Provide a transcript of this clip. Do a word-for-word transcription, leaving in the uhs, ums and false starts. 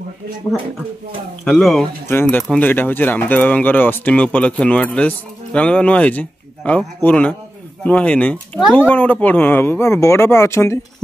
Hello friend, ଦେଖନ୍ତୁ, ଏଇଟା ହେଉଛି ରାମଦେବ ବାବାଙ୍କର ଅଷ୍ଟମୀ ଉପଲକ୍ଷେ ନୂଆ ଡ୍ରେସ୍। ରାମଦେବ ବାବା ନୂଆ ହେଇଛି ଆଉ ପୁରୁଣା ନୂଆ ହେଇନି। ତୁ କ'ଣ ଗୋଟେ ପଢୁ ବାବୁ, ବଡ଼ ବା ଅଛନ୍ତି।